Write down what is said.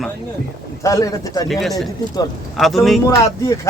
না। তাহলে এটাতে ঠিক আছে। আধুনিক। মোর হাত দিয়ে।